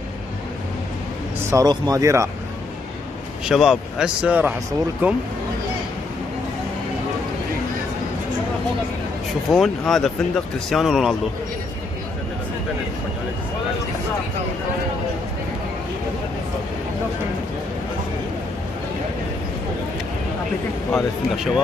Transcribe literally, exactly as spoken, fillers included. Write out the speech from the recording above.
صاروخ ماديرا. شباب هسه راح أصور لكم. شوفون هذا فندق كريستيانو رونالدو. هذا الفندق شباب.